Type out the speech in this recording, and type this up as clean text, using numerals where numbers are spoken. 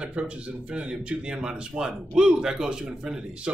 approaches infinity of 2 to the n minus 1, woo, that goes to infinity. So